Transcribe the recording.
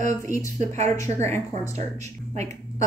Of each the powdered sugar and cornstarch, like